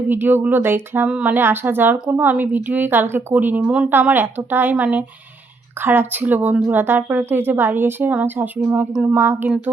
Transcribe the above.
ভিডিওগুলো দেখলাম, মানে আসা যাওয়ার কোনো আমি ভিডিওই কালকে করিনি, মনটা আমার এতটাই মানে খারাপ ছিল বন্ধুরা। তারপরে তো এই যে বাড়ি এসে আমার শাশুড়ি মা কিন্তু।